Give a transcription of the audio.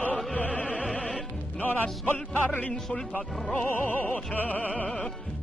Non ascoltar l'insulto atroce.